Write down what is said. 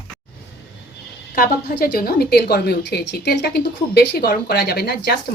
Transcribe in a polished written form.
কাবাব ভাজার জন্য আমি তেল গরমে উঠিয়েছি। তেলটা কিন্তু খুব বেশি গরম করা যাবে না, জাস্ট।